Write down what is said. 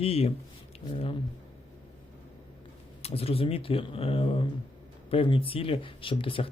Зрозуміти певні цілі, щоб досягти.